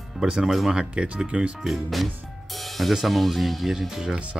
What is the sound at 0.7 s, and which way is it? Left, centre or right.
Speech, right.